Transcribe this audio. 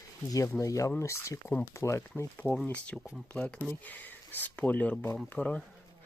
Є в наявності комплектний, повністю комплектний спойлер бампера.